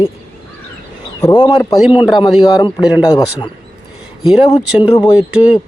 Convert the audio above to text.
ரோமர் 13ஆம் அதிகாரம் 12வது வசனம். இரவு சென்று போயிற்று.